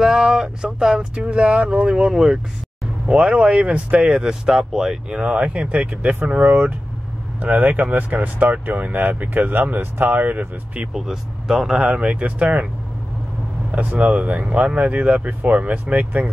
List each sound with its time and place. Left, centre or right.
0.0 s speech: centre; by 10.9 s right
10.9 s speech: centre; by 12.6 s right
13.7 s speech: right